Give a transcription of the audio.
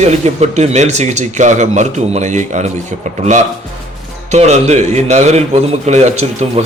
அளிக்கப்பட்டு மேல் சிகிச்சைக்காக மருத்துவமனையை அனுமதிக்கப்பட்டுள்ளார். தொடர்ந்து இந்நகரில் பொதுமக்களை அச்சுறுத்தும்.